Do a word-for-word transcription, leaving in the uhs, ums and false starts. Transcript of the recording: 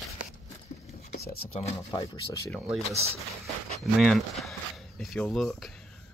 Set something on the paper so she don't leave us. And then if you'll look,